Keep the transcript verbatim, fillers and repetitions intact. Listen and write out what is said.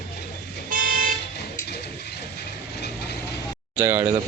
गाड्याचा.